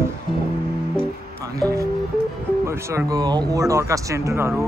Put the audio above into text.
अनि वेबस्टरको ओल्ड अर्का सेन्टरहरू।